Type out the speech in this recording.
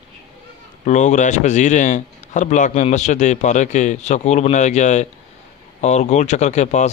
लोग रहाइश पजीर हैं। हर ब्लाक में मस्जिद है, पार्क है, स्कूल बनाया गया है और गोल चक्कर के पास।